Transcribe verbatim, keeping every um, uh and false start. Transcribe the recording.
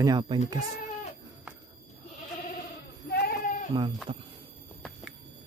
Ini apa ini guys? Mantap.